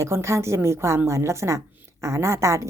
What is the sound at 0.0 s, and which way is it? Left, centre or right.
A woman's voice, right.